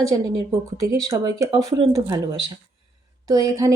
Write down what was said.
চ্যানেলের পক্ষ থেকে সবাইকে অফুরন্ত ভালোবাসা। তো এখানে।